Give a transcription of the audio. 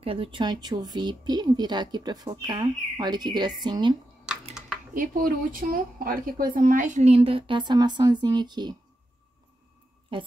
Que é do Choncho VIP. Virar aqui pra focar. Olha que gracinha. E por último, olha que coisa mais linda essa maçãzinha aqui. Essa